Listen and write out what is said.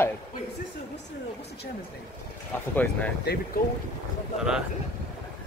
Wait, is this what's the chairman's name? I forgot his name. David Gold? I don't know.